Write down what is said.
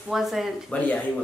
Wasn't. But yeah, he was.